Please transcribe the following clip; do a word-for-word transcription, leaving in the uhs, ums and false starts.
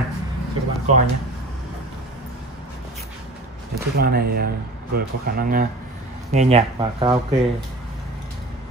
Cho các bạn coi nhé. Thì chiếc loa này vừa có khả năng nghe nhạc và karaoke.